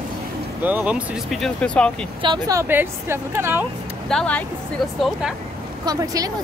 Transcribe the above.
Vamos se despedir do pessoal aqui. Tchau, pessoal. Beijo, se inscreve no canal. Dá like se você gostou, tá? Compartilha com